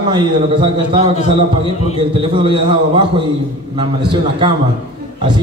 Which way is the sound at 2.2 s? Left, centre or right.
Centre.